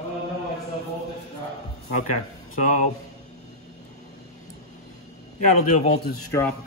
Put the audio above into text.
Oh, no, it's a voltage drop. Okay, so yeah, it'll do a voltage drop.